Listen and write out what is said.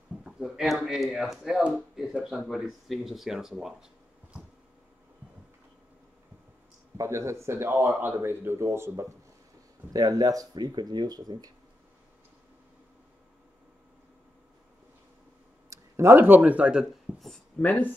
So MASL is represented by these strings of zeros and ones. But as I said, there are other ways to do it also, but they are less frequently used, I think. Another problem is like that many